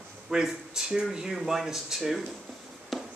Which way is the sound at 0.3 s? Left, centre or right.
Centre.